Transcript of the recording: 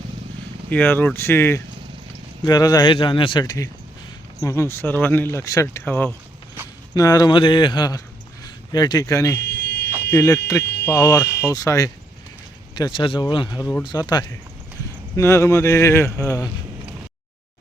या रोडची गरज आहे जाण्यासाठी, म्हणून सर्वांनी लक्षात ठेवावं. नर्मदे हर. या ठिकाणी electric power house आहे, त्याच्याजवळ हा रोड जात आहे. नर्मदे हर.